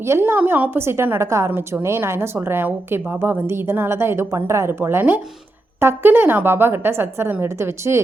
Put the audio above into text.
எல்லாமே ஆப்போசிட்டாக நடக்க ஆரம்பித்தோடனே நான் என்ன சொல்கிறேன், ஓகே பாபா வந்து இதனால தான் ஏதோ பண்ணுறாரு போலன்னு டக்குன்னு நான் பாபா கிட்ட சத்சரிதம் எடுத்து வச்சு